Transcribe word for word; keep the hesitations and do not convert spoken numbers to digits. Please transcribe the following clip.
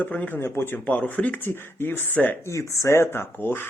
Проникнення, потім пару фрикцій і все. І це також.